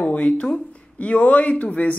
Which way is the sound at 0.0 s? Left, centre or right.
Left.